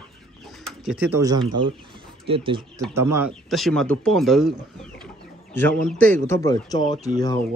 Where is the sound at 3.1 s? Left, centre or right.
Centre.